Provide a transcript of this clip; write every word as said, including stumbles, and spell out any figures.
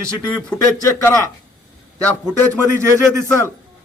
CCTV footage check करा. त्या फुटेजमध्ये जे जे दिसल.